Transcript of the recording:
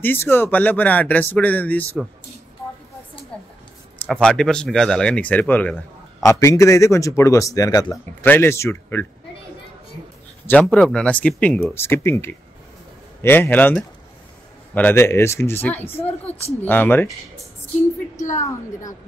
తీసుకో పల్లె పని, ఆ డ్రెస్ కూడా ఏదైనా తీసుకో. 40% కాదు, అలాగే నీకు సరిపోవాలి కదా. ఆ పింక్ది అయితే కొంచెం పొడుగు వస్తుంది వెనకట్ల. ట్రైల్ వేసి చూడు, వెళ్ళు. జంప్ రోప్ నాన్న, స్కిప్పింగ్కి. ఏ ఎలా ఉంది మరి? అదే వేసుకుని చూసి ఇక్కడ వరకు వచ్చింది. మరి స్కిన్ ఫిట్ లా ఉంది నాకు.